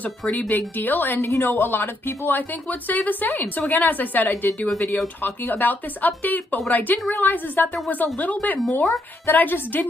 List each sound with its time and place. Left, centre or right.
0.3 s speech: left